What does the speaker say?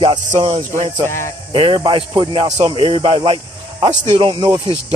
Got sons, grandsons. Exactly. Everybody's putting out something. Everybody like, I still don't know if his